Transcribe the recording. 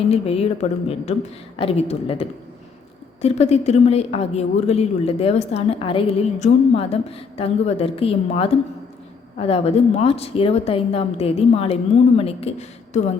வெளியிடப்படும் என்றும் அறிவித்துள்ளது. திருப்பதி, திருமலை ஆகிய ஊர்களில் உள்ள தேவஸ்தான அறைகளில் ஜூன் மாதம் தங்குவதற்கு இம்மாதம், அதாவது மார்ச் 25ஆம் தேதி மாலை 3 மணிக்கு துவங்கி.